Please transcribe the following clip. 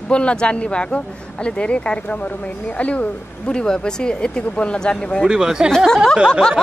बोल्न जान्ने भएको, अलि धेरै कार्यक्रमहरूमा हिँड्ने, अलि बुढी भएपछि यतिको बोल्न जान्ने भयो। बुढी भएपछि।